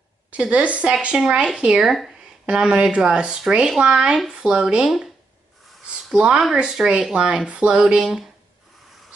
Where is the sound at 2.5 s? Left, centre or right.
Centre.